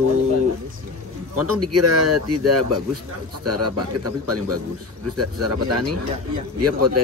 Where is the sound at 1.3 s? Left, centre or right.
Right.